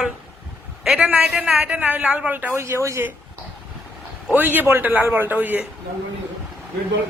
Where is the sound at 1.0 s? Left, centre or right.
Right.